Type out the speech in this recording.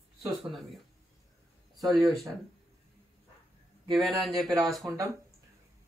చూసుకుందాం. ఇక solution given అని చెప్పి రాసుకుంటాం.